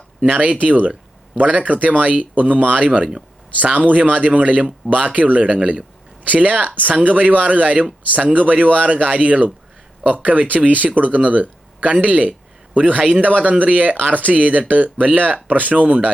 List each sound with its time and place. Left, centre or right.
0.3 s speech: right